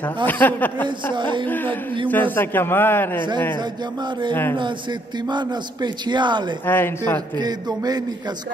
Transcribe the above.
A sorpresa è una Senza chiamare. Senza chiamare, è una settimana speciale. Infatti. Perché domenica